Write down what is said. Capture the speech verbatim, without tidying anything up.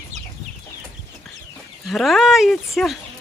Граються.